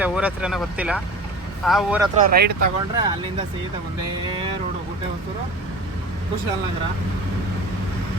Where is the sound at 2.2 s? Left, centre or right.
Right.